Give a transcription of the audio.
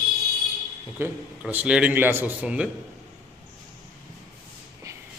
Okay, ఇక్కడ sliding glass వస్తుంది.